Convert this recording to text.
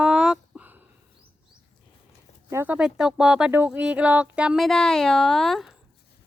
ก แล้วก็ไปตกบ่อปลาดุกอีกหรอกจำไม่ได้เหรอ?